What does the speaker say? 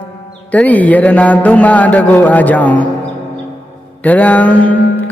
တရိရတနာသုံးပါးတန်ခိုးအားကြောင့် ဓရံ